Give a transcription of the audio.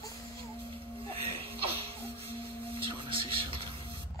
Hey, do you want to see something?